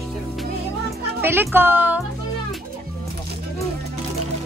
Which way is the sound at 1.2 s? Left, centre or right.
Centre.